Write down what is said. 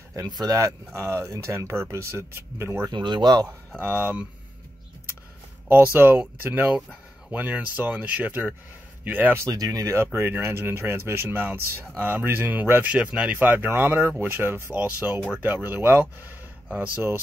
And for that intent and purpose, it's been working really well. Also, to note, when you're installing the shifter, you absolutely do need to upgrade your engine and transmission mounts. I'm using RevShift 95 durometer, which have also worked out really well. So